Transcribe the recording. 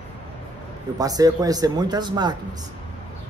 Eu passei a conhecer muitas máquinas.